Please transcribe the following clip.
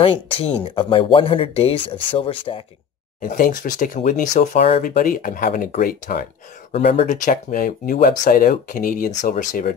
19 of my 100 days of silver stacking. And thanks for sticking with me so far, everybody. I'm having a great time. Remember to check my new website out, canadiansilversaver.